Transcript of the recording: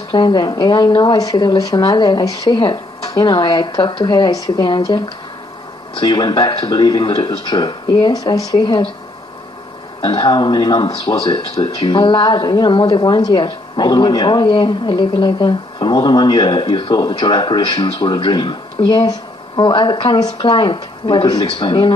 Explain that. Yeah, I know I see the Blessed Mother. I see her. You know, I talk to her, I see the angel. So you went back to believing that it was true? Yes, I see her. And how many months was it that you... A lot, you know, more than 1 year. More than 1 year? Oh, yeah, I live like that. For more than 1 year, you thought that your apparitions were a dream? Yes. Oh, I can't explain. You couldn't explain. You know.